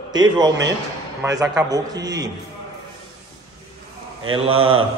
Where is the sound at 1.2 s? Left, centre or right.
Centre.